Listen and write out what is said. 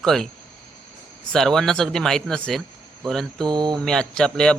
कळी सर्वांनाच अगदी माहीत नसेल, परंतु मी आजच्या आपल्या या